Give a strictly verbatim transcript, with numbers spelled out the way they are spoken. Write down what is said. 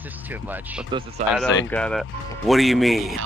This is too much. What does the sign say? I don't get it. What do you mean?